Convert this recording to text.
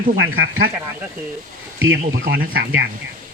ทุกวันครับ ถ้าจะทำก็คือเตรียมอุปกรณ์ทั้ง 3 อย่าง